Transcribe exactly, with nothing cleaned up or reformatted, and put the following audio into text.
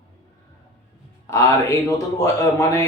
আর এই নতুন মানে।